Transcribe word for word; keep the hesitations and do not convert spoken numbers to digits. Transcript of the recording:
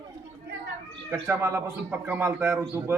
कच्च्या मालापासून पक्का माल तयार होतो. पण.